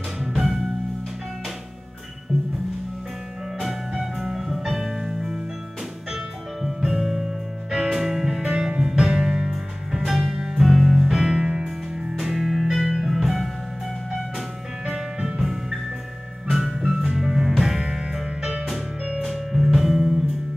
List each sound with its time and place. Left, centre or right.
3.5 s music: centre
10.7 s music: centre
11.1 s music: centre
12.2 s music: centre
14.9 s music: centre